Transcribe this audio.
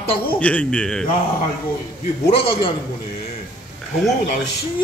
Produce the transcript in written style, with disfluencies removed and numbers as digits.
다고? 예, 형님. 야, 이거 이게 몰아가게 하는 거네. 경호 나는 신이.